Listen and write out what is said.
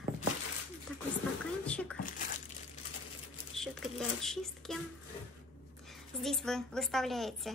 Такой стаканчик, щетка для очистки. Здесь вы выставляете.